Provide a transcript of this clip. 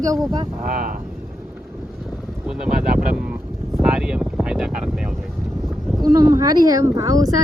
કેવું પપ્પા? હા, પૂનમ આજ આપણે સારી એમ ફાયદાકારક ને આવશે. પૂનમ સારી હે, એમ ભાવ ઓછા.